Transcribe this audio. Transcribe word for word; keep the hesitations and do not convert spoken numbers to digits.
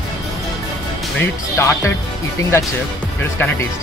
When you started eating that chip, it is kinda tasty.